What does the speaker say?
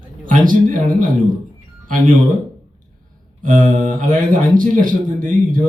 5-ന്റെ ആണെങ്കിൽ 500, 500. അതായത് 5 ലക്ഷത്തിന്റെയും 20.